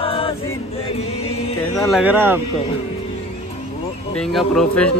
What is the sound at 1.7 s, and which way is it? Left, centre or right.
Speech, centre.